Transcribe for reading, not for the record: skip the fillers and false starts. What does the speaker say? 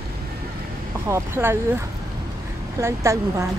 រកផ្លូវទៅមិនបាន។